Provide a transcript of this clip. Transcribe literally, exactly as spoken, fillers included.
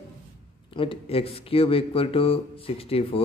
At x cube equal to sixty four.